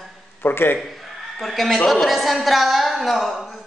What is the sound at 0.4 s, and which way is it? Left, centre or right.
Speech, left.